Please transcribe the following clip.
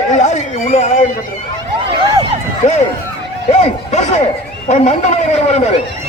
யாரு உள்ள? ஏய் ஏய் தோசை மண்டை மேல போற பாரு.